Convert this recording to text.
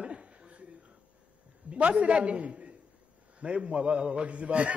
Boss Lady. Naye mmwe abawagizi ba.